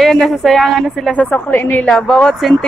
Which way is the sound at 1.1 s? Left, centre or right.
Left.